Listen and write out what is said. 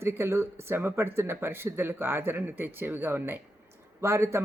పత్రికలు శ్రమపడుతున్న పరిశుద్ధులకు ఆదరణ తెచ్చేవిగా ఉన్నాయి. వారు తమ